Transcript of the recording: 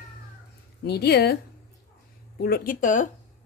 Ni dia pulut kita.